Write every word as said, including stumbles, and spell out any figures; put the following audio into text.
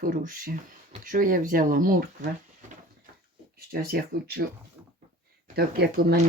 Хороші. Що я взяла? Морква. Щас я хочу, так як у мене.